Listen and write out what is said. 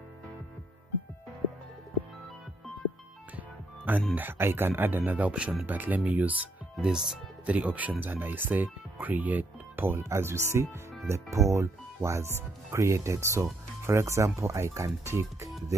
And I can add another option, but let me use these three options and I say create poll. As you see, the poll was created. So for example, I can tick